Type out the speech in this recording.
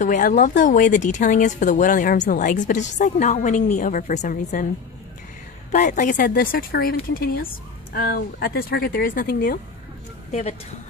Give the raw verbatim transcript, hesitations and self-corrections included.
The way I love the way the detailing is for the wood on the arms and the legs, but it's just like not winning me over for some reason. But like I said, the search for Raven continues. Uh, at this Target, there is nothing new. They have a